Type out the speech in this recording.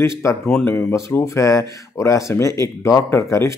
रिश्ता ढूंढने में मसरूफ़ है और ऐसे में एक डॉक्टर का रिश्ता।